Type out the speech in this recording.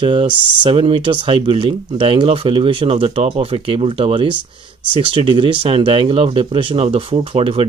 7 meters high building. The angle of elevation of the top of a cable tower is 60 degrees and the angle of depression of the foot 45.